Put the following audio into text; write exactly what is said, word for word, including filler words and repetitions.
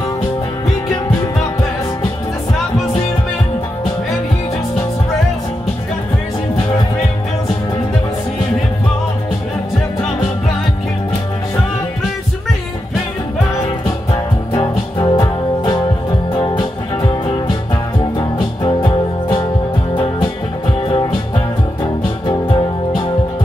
He can be my best. He's the opposite of man, and he just does the rest. He's got crazy little fingers, never seen him fall. That deaf, dumb, and blind kid sure plays a mean pinball.